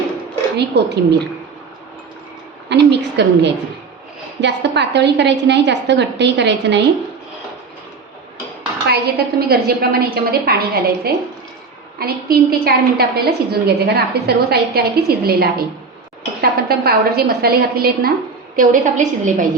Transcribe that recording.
आणि कोथिंबीर आणि मिक्स करून घ्यायचं. जास्त पातळही करायची नाही, जास्त घट्टही करायचं नाही. पाहिजे तर तुम्ही गरजेप्रमाणे याच्यामध्ये पाणी घालायचं आहे आणि 3 ते 4 मिनटं आपल्याला शिजवून घ्यायचं आहे, कारण आपले सर्व साहित्य आहे ते शिजलेलं आहे. फक्त आपण तर पावडरचे मसाले घातलेले आहेत ना, तेवढेच आपले शिजले पाहिजे.